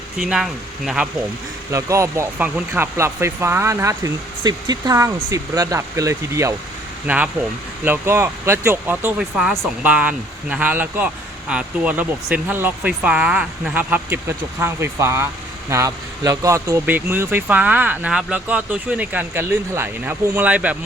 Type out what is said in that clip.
ที่นั่งนะครับผมแล้วก็เบาะฝั่งคนขับปรับไฟฟ้านะฮะถึง 10 ทิศทาง 10 ระดับกันเลยทีเดียวนะครับผมแล้วก็กระจกออโต้ไฟฟ้า 2 บานนะฮะแล้วก็ตัวระบบ central lock ไฟฟ้านะฮะพับเก็บกระจกข้างไฟฟ้านะครับแล้วก็ตัวเบรกมือไฟฟ้านะครับแล้วก็ตัวช่วยในการกันลื่นไถลนะครับพวงมาลัยแบบ